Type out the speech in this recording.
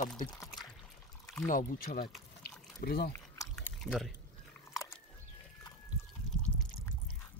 نابود شود. برزا. دری.